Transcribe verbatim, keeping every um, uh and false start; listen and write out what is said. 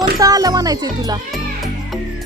कोणतं आलं म्हणायचंय तुला?